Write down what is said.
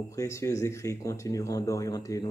Précieux écrits continueront d'orienter nos